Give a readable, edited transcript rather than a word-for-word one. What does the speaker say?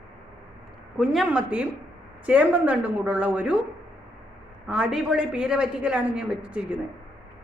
കുഞ്ഞമ്മത്തിയും ചേമ്പും തണ്ടും കൂടുള്ള ഒരു അടിപൊളി പീര വറ്റിക്കലാണ് ഞാൻ വറ്റിച്ചിരിക്കുന്നത്.